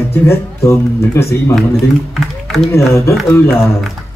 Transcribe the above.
Trước hết tôi những ca sĩ mà Lâm Tiến thấy rất ư là.